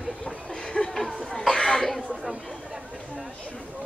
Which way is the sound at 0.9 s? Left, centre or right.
Centre.